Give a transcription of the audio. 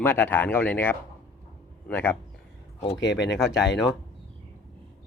มาตรฐานเขาเลยนะครับ โอเคเป็นเข้าใจเนาะ